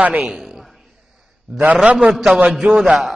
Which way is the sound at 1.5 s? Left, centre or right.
Right.